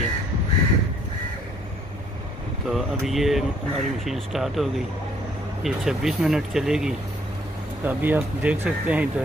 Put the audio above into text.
तो अभी ये हमारी मशीन स्टार्ट हो गई, ये 26 मिनट चलेगी। तो अभी आप देख सकते हैं इधर।